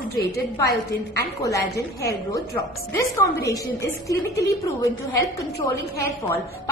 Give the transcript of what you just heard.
Concentrated biotin and collagen hair growth drops. This combination is clinically proven to help controlling hair fall.